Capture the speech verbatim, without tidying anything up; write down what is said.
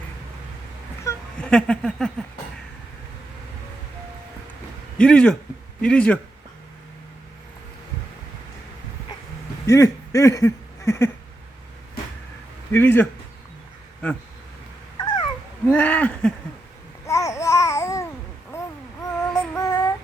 이리 줘, 이리 줘. 이리, 이리, 이리 줘. 어.